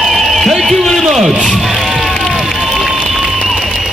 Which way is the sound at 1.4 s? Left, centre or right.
Centre.